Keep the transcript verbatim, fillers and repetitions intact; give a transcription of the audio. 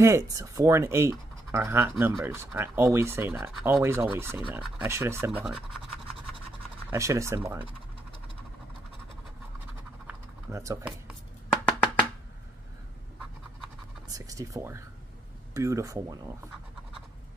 Hits. Four and eight are hot numbers. I always say that. Always, always say that. I should have symbol hunt. I should have symbol hunt. That's okay. sixty-four. Beautiful one off.